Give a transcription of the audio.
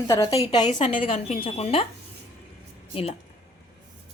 తర్వాత ఈ టైస్ అనేది కనిపించకుండా ఇలా.